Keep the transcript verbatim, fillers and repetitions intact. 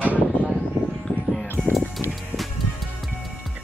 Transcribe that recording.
Ayan.